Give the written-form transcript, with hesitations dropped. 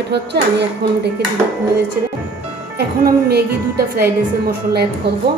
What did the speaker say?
হচ্ছে, আমি এখন রেখে দিব নেড়ে চেড়ে। এখন আমি ম্যাগি দুইটা ফ্রাইড রাইসের মশলা অ্যাড করব।